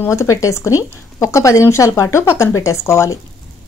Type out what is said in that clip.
మూత పెట్టేసుకుని ఒక్క 10 నిమిషాల పాటు పక్కన పెట్టేసుకోవాలి.